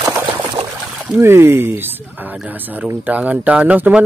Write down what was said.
Wih, ada sarung tangan Thanos teman.